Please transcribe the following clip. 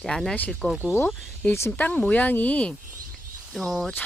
안 하실 거고, 이 지금 땅 모양이